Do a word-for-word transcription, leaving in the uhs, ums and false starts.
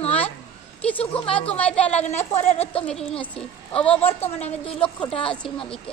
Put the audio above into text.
হয় কিছু কমায় কমায় দেওয়া লাগে না, পরের তো আমি ঋণ আছি। অব বর্তমানে আমি দুই লক্ষ টাকা আছি মালিকের।